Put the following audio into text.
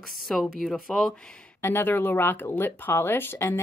So beautiful. Another Lorac lip polish. And